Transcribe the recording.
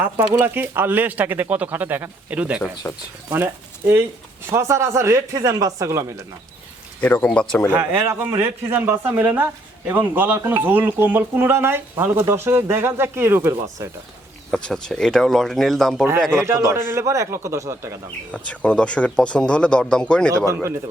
হাত পাগুলা কি আর লেজটাকে কত খাটো দেখান, একটু দেখান। আচ্ছা আচ্ছা। মানে এই সচরাচর রেড ফ্রিজিয়ান বাচ্চাগুলো মেলে না, এরকম বাচ্চা মেলে না। হ্যাঁ, এরকম রেড ফ্রিজিয়ান বাচ্চা মেলে না এবং গলার কোনো ঝোল কম্বল কোনোটা নাই। ভালো করে দর্শক দেখান যে কি রূপের বাচ্চা এটা। আচ্ছা আচ্ছা, এটাও লটে নিলে দাম পড়বে 1 লক্ষ 10। এটা লটে নিলে পরে 1,10,000 টাকা দাম। আচ্ছা, কোনো দর্শকের পছন্দ হলে দরদাম করে নিতে পারবে।